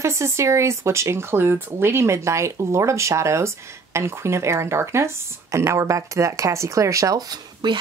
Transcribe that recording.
Series, which includes Lady Midnight, Lord of Shadows, and Queen of Air and Darkness. And now we're back to that Cassie Clare shelf. We